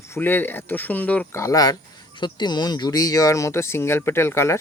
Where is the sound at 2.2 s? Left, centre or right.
Left.